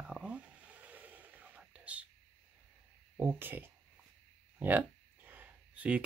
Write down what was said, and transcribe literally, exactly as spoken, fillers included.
Like this. Okay. Yeah. So you